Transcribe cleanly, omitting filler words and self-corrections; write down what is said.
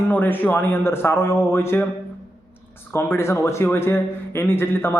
Ratio આની અંદર સારો એવો હોય છે, કોમ્પિટિશન ઓછી હોય છે. એની જેટલી તમારે.